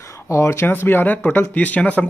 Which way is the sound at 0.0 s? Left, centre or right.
Left.